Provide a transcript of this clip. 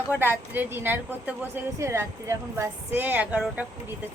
এখন রাত্রে ডিনার করতে বসে গেছি। রাত্রে এখন বাজছে 11টা 20। তো।